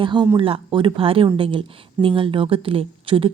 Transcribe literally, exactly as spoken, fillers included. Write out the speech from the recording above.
സ്നേഹവുമുള്ള ഒരു ഭാര്യ ഉണ്ടെങ്കിൽ നിങ്ങൾ ലോകത്തിലെ ചുരുക്കം.